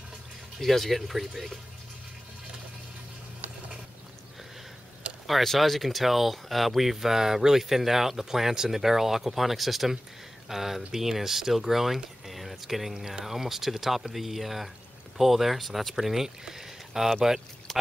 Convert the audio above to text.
These guys are getting pretty big. All right, so as you can tell, we've really thinned out the plants in the barrel aquaponic system. The bean is still growing, and it's getting almost to the top of the pole there, so that's pretty neat. But